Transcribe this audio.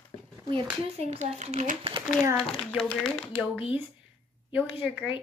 We have two things left in here. We have yogurt, Yogis. Yogis are great.